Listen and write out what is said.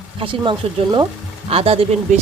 খাসির মাংসের জন্য আদা দেবেন বেশি।